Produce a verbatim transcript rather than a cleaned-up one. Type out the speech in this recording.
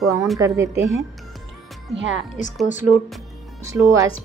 को ऑन कर देते हैं। यहाँ इसको स्लो स्लो आंच।